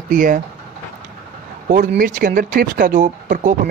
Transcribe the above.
है। और मिर्च के अंदर थ्रिप्स का जो प्रकोप।